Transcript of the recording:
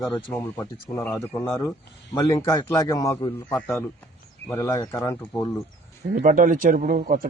గారు వచ్చి మమ్మల్ని పట్టించుకున్నారు, ఆదుకున్నారు. మళ్ళీ ఇంకా ఇట్లాగే మాకు ఇల్లు పట్టాలు, మరి ఇలాగే కరెంటు పోల్లు. ఎన్ని పట్టాలు ఇచ్చారు ఇప్పుడు కొత్త?